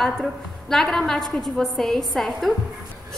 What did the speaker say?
Da gramática de vocês, certo?